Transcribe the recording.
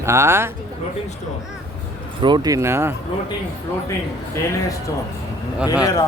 Floating stone. ప్రోటీనా? Floating తేలే stone. ఆహా. తేలే.